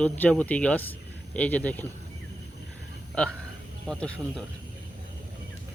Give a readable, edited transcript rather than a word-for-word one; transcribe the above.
লজ্জাবতী গাছ, এই যে দেখেন, আহ কত সুন্দর।